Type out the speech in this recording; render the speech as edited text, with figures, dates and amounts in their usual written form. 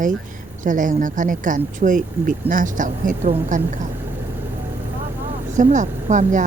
แฉลงนะคะในการช่วยบิดหน้าเสาให้ตรงกันค่ะ สำหรับความยาว